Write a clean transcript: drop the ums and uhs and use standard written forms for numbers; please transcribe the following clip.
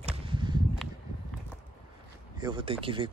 Eu vou ter que ver.